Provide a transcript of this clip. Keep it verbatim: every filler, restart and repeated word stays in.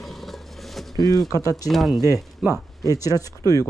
という形なんで、まあ、えー、ちらつくという。